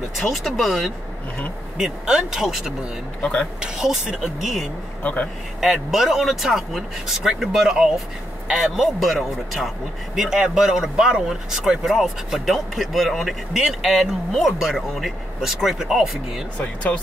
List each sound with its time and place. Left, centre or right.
0.2 s speech: centre
3.2 s speech: centre
3.6 s speech: centre
5.0 s speech: left
5.6 s speech: centre
16.5 s speech: left